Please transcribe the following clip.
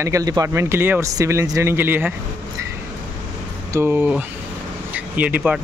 Mechanical department के लिए और सिविल इंजीनियरिंग के लिए है। तो ये डिपार्टमेंट।